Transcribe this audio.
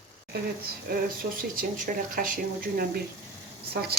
Evet, sosu için şöyle kaşığın ucuyla bir salça.